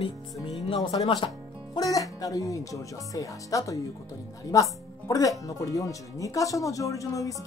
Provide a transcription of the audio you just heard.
に積み印が押されました。これでダルユーイン蒸留所は制覇したということになります。これで残り42カ所の蒸留所のウイスキ